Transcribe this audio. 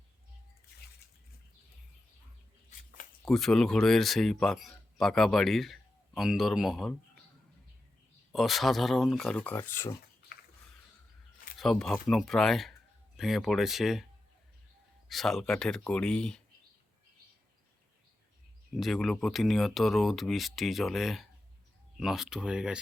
কুচল ঘোড়ের সেই পাকা বাড়ির অন্দরমহল অসাধারণ কারুকার্য, সব ভগ্নপ্রায় ভেঙে পড়েছে। শাল কাঠের কড়ি, যেগুলো প্রতিনিয়ত রোদ বৃষ্টি জলে নষ্ট হয়ে গেছে।